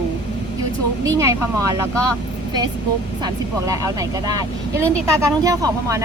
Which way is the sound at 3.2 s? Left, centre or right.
Centre.